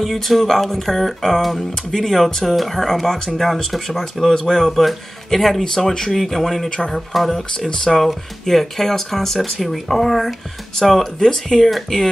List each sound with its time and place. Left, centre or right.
0.1 s speech: centre
11.1 s speech: centre